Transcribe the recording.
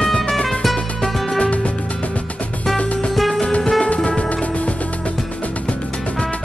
(no speech)